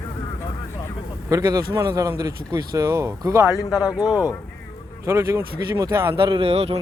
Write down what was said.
그렇게 해서 수많은 사람들이 죽고 있어요. 그거 알린다라고 저를 지금 죽이지 못해 안달을 해요.